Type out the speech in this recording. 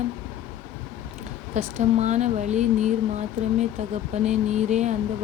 கஷ்டமான வழி நீர் மாத்திரமே தகப்பனே. நீரே அந்த.